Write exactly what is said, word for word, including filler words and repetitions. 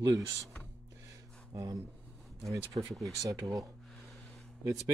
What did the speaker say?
Loose. Um, I mean, it's perfectly acceptable. It's